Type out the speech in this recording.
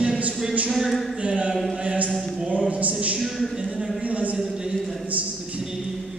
He had this great chart that I asked him to borrow, and he said, sure. And then I realized the other day that this is the Canadian